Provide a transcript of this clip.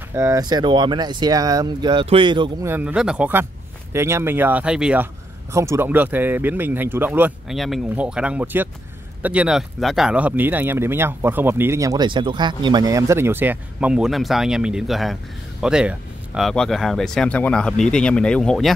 Xe đò với lại xe thuê thôi cũng rất là khó khăn. Thì anh em mình thay vì không chủ động được thì biến mình thành chủ động luôn. Anh em mình ủng hộ Khải Đăng một chiếc. Tất nhiên rồi, giá cả nó hợp lý là anh em mình đến với nhau, còn không hợp lý thì anh em có thể xem chỗ khác. Nhưng mà nhà em rất là nhiều xe, mong muốn làm sao anh em mình đến cửa hàng, có thể qua cửa hàng để xem con nào hợp lý thì anh em mình lấy ủng hộ nhé.